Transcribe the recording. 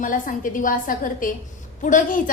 मला सांगते, दिवा असा करते, पुढं घ्यायचा.